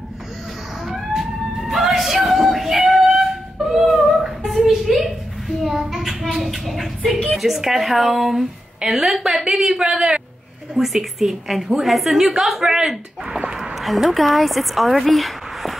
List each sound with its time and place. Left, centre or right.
0.8 s music: centre
1.7 s a sound: centre
5.6 s child singing: centre
7.2 s a woman's voice: centre
10.7 s a woman's voice: centre
13.6 s speech: centre